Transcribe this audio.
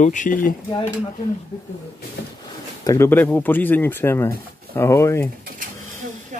Loučí. Já jdu na ten hřbitov. Tak dobré pořízení přejeme. Ahoj.